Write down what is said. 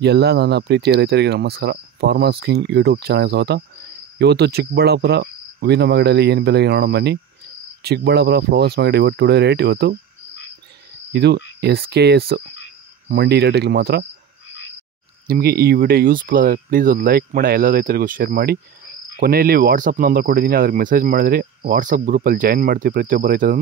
ಎಲ್ಲ ನನ್ನ ಪ್ರೀತಿಯ ರೈತರಿಗೆ ನಮಸ್ಕಾರ. Farmers king YouTube channel ಸ್ವಾಗತ. ಇವತ್ತು ಚಿಕ್ಕಬಳ್ಳಾಪುರ ಹೂವಿನ ಮಾರ್ಕೆಟಲ್ಲಿ ಏನು ಬೆಲೆ ನೋಡೋಣ ಬನ್ನಿ. ಚಿಕ್ಕಬಳ್ಳಾಪುರ ಫ್ಲವರ್ಸ್ ಮಾರ್ಕೆಟ್ ಇವತ್ತು ಟುಡೇ ರೇಟ್ ಇವತ್ತು ಇದು SKS ಮಂಡಿ ರೇಟ್ಗಳು ಮಾತ್ರ. ನಿಮಗೆ ಈ ವಿಡಿಯೋ ಯೂಸ್ಫುಲ್ ಆದರೆ ಪ್ಲೀಸ್ ಒಂದು ಲೈಕ್ ಮಾಡಿ, ಎಲ್ಲ ರೈತರಿಗೂ ಶೇರ್ ಮಾಡಿ. ಕೊನೆಯಲ್ಲಿ ವಾಟ್ಸಪ್ ನಂಬರ್ ಕೊಟ್ಟಿದ್ದೀನಿ, ಅದಕ್ಕೆ ಮೆಸೇಜ್ ಮಾಡಿದರೆ ವಾಟ್ಸಪ್ ಗ್ರೂಪಲ್ಲಿ ಜಾಯಿನ್ ಮಾಡ್ತೀವಿ ಪ್ರತಿಯೊಬ್ಬ ರೈತರನ್ನು.